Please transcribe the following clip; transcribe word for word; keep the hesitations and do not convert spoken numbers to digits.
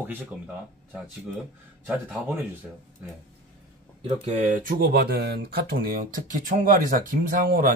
계실 겁니다. 자, 지금 저한테 다 보내주세요. 네. 이렇게 주고받은 카톡 내용, 특히 총괄이사 김상호라는.